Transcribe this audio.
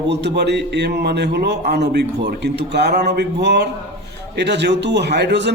বলতে পারি এম মানে হলো আণবিক ভর, কিন্তু কার আণবিক ভর? এটা যেহেতু হাইড্রোজেন।